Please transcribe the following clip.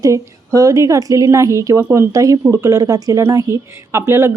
ते हळदी घातलेली नाही किंवा कोणताही फूड कलर घातलेला नाही. आपल्याला.